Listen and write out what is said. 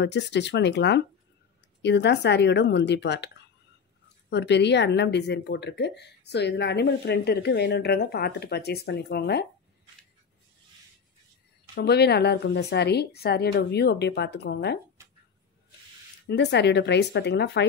வச்சு ஸ்டிச் பண்ணிக்கலாம். இதுதான் சாரியோட முந்தி பார்ட். ஒரு பெரிய அன்னம் டிசைன் போட்டிருக்கு. ஸோ இதில் அனிமல் பிரிண்ட் இருக்குது. வேணுன்றவங்க பார்த்துட்டு பர்ச்சேஸ் பண்ணிக்கோங்க. ரொம்பவே நல்லாயிருக்கும் இந்த சாரீ. சாரியோட வியூ அப்படியே பார்த்துக்கோங்க. இந்த சாரியோட ப்ரைஸ் பார்த்தீங்கன்னா ஃபைவ்.